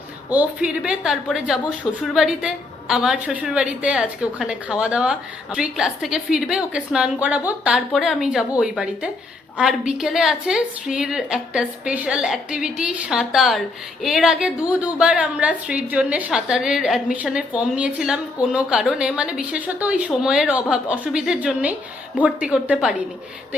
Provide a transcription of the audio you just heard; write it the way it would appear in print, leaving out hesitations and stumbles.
ও ফিরবে, তারপরে যাব শ্বশুর বাড়িতে। আমার শ্বশুর বাড়িতে আজকে ওখানে খাওয়া দাওয়া। শ্রী ক্লাস থেকে ফিরবে, ওকে স্নান করাবো, তারপরে আমি যাব ওই বাড়িতে। আর বিকেলে আছে শ্রীর একটা স্পেশাল অ্যাক্টিভিটি, সাঁতার। এর আগে দুবার আমরা শ্রীর জন্য সাঁতারের অ্যাডমিশনের ফর্ম নিয়েছিলাম, কোনো কারণে, মানে বিশেষত ওই সময়ের অভাব অসুবিধের জন্যেই ভর্তি করতে পারিনি। তো।